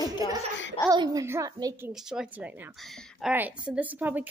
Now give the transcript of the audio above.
My gosh. Ellie, we're not making shorts right now. All right, so this will probably